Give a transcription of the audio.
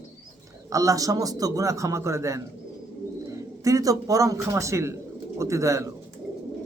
আল্লাহ সমস্ত গুনাহ ক্ষমা করে দেন, তিনি তো পরম ক্ষমাশীল, অতি দয়ালু।